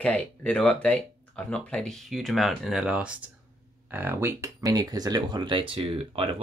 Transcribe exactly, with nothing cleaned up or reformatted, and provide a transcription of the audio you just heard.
Okay, little update. I've not played a huge amount in the last uh, week, mainly because a little holiday to Isle of